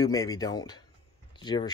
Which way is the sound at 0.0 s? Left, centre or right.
Centre.